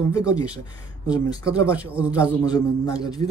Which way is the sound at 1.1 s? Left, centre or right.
Centre.